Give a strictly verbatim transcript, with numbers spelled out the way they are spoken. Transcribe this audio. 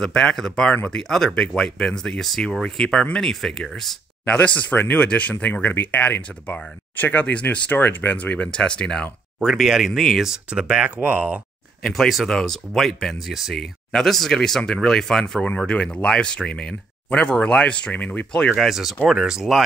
The back of the barn with the other big white bins that you see where we keep our minifigures. Now this is for a new addition thing we're gonna be adding to the barn. Check out these new storage bins we've been testing out. We're gonna be adding these to the back wall in place of those white bins you see. Now this is gonna be something really fun for when we're doing the live streaming. Whenever we're live streaming, we pull your guys' orders live.